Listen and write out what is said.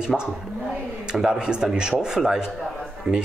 Machen. Und dadurch ist dann die Show vielleicht nicht.